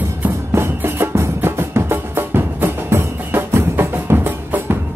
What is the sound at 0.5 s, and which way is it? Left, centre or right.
Music, right.